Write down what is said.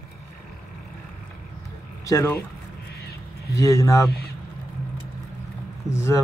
चलो ये जनाब।